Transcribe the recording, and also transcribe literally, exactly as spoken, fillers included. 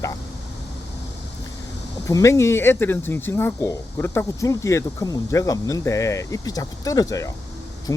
분명히 애들은 싱싱하고 그렇다고 줄기에도 큰 문제가 없는데 잎이 자꾸 떨어져요.